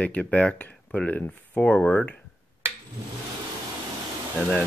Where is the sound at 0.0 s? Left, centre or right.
Left.